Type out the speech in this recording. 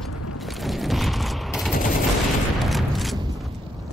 (no speech)